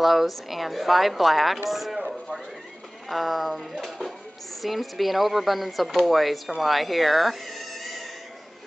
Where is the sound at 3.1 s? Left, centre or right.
Centre.